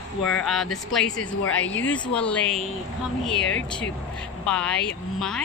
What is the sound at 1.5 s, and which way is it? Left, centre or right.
Speech, left.